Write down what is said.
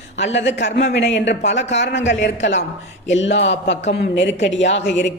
அல்லது கர்மவினை என்று பல காரணங்கள் இருக்கலாம். எல்லா பக்கமும் நெருக்கடியாக.